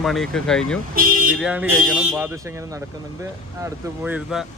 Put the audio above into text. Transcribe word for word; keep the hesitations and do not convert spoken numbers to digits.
മണിയൊക്കെ കഴിഞ്ഞു. ബിരിയാണി കഴിക്കണം. ബാദുഷ ഇങ്ങനെ നടക്കുന്നുണ്ട്. അടുത്ത് പോയിരുന്ന.